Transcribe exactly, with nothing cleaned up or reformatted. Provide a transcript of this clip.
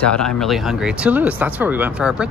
Out, I'm really hungry. Toulouse, that's where we went for our birthday.